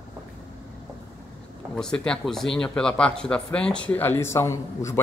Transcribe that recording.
Você tem a cozinha pela parte da frente, ali são os banheiros.